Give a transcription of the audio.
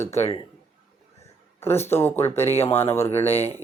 கிறிஸ்துவுக்குள் பிரியமானவர்களே,